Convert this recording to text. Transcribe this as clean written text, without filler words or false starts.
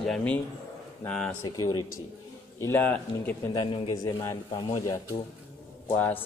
Jamii na security. Ila ningependa niongeze mahali pamoja tu kwa.